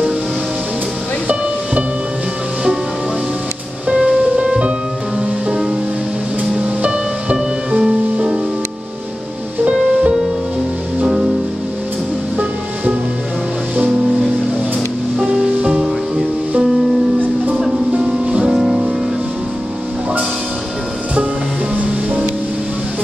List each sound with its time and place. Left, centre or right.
3.8 s music: right
6.6 s music: right
17.9 s music: right
18.5 s music: centre